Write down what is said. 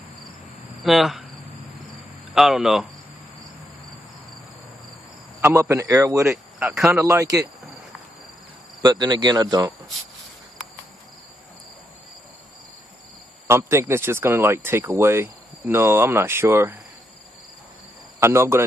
Nah, I don't know. I'm up in the air with it. I kind of like it, but then again, I don't. I'm thinking it's just going to like take away. No, I'm not sure. I know I'm going to